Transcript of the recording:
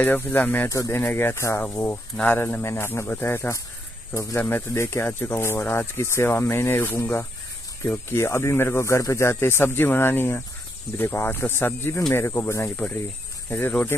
तो फिलहाल मैं तो देने गया था वो नारियल, मैंने आपने बताया था, तो फिलहाल मैं तो दे के आ चुका हूँ। और आज की सेवा मैं नहीं रुकूंगा क्योंकि अभी मेरे को घर पे जाते सब्जी बनानी है। अभी देखो आज तो सब्जी भी मेरे को बनानी पड़ रही है, जैसे रोटी।